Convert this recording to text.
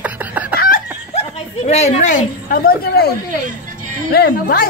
Rain, Rain. How about you, Rain? Rain, bye.